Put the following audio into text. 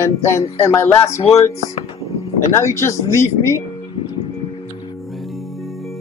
And my last words, and now you just leave me?